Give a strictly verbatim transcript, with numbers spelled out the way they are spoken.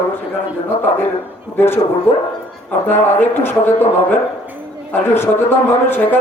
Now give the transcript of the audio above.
শেখানোর জন্য তাদের উদ্দেশ্য বলবো, আপনারা আরেকটু সচেতন হবেন, আর একটু সচেতনভাবে শেখার।